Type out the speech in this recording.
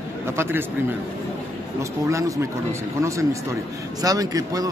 La patria es primero. Los poblanos me conocen, conocen mi historia. Saben que puedo.